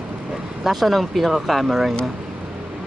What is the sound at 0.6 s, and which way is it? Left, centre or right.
Speech, centre.